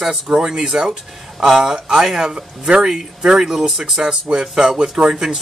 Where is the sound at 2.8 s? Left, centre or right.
Right.